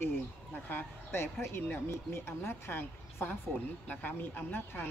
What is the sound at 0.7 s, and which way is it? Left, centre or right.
Speech, left.